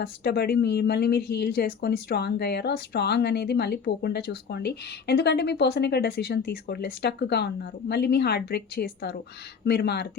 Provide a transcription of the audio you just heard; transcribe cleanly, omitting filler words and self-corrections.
కష్టపడి మిమ్మల్ని మీరు హీల్ చేసుకొని స్ట్రాంగ్ అయ్యారో, ఆ స్ట్రాంగ్ అనేది మళ్ళీ పోకుండా చూసుకోండి. ఎందుకంటే మీ పర్సన్ ఇక్కడ డెసిషన్ తీసుకోవట్లేదు. స్టక్గా ఉన్నారు. మళ్ళీ మీ హార్ట్ బ్రేక్ చేస్తారు మీరు మారితే.